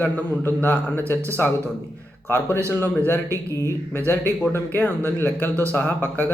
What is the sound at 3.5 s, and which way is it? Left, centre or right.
Speech, right.